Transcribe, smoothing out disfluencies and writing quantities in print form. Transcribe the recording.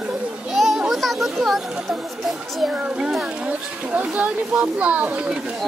Я вот так вот ладно, потому что делал. Так вот. Он не поплаваю.